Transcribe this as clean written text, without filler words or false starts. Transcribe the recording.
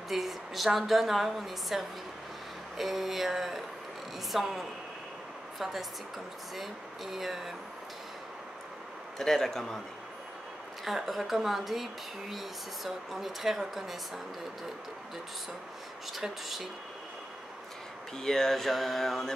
Des gens d'honneur, on est servis. Et ils sont fantastiques, comme je disais. Et très recommandé. Recommandé, puis c'est ça, on est très reconnaissant de tout ça. Je suis très touchée. Puis on